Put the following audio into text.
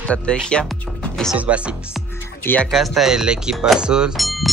Estrategia y sus vasitos. Y acá está el equipo azul.